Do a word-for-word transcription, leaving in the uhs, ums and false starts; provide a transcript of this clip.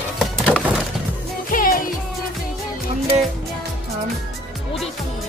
오케이. 삼 대 삼. 오 대 삼.